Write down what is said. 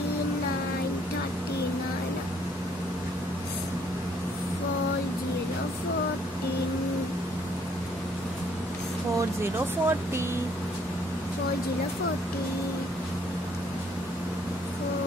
9 39 4 0 14. 4 0 40. 4 0 40. 4.